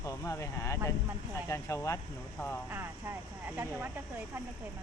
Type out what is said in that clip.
ผมมาไปหาอาจารย์ มันแพง อาจารย์ชวัฒน์หนูทอง ใช่ใช่อาจารย์ชวัฒน์ก็เคยท่านก็เคยมา